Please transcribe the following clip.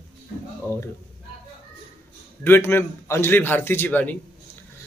और डुएट में अंजलि भारती जी बानी।